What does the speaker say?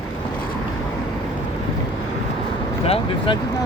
Так, ви все дізналися?